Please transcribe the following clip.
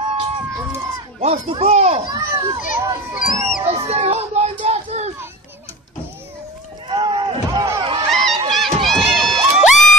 Watch the ball. Hey, stay home, linebackers.